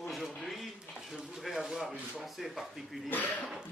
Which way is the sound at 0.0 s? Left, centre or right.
Centre.